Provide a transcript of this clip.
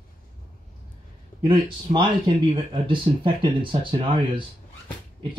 You know, smile can be a disinfectant in such scenarios. It